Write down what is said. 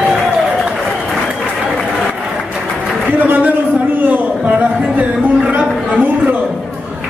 Quiero mandar un saludo para la gente de Munra, de Munro.